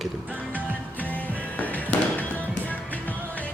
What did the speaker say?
됩니다.